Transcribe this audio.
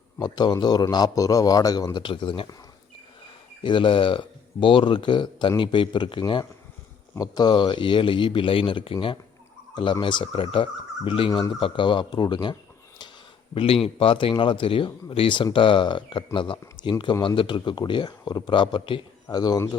மொத்தம் வந்து ஒரு 40 ரூபா வாடகை வந்துட்டுருக்குதுங்க. இதில் போர் இருக்குது, தண்ணி பைப் இருக்குங்க. மொத்தம் 7 EB line இருக்குங்க. எல்லாமே செப்பரேட்டாக. பில்டிங் வந்து பக்காவாக அப்ரூவ்டுங்க. பில்டிங் பார்த்தீங்கனாலும் தெரியும், ரீசெண்டாக கட்டினது தான். இன்கம் வந்துட்டு இருக்கக்கூடிய ஒரு ப்ராப்பர்ட்டி. அது வந்து.